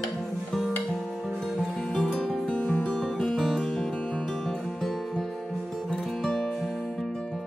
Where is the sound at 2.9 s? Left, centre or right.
Centre.